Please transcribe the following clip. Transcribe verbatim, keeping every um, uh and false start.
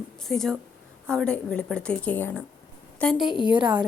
സിജോ അവിടെ വെളിപ്പെടുത്തിയിരിക്കുകയാണ്. തന്റെ ഈ ഒരു.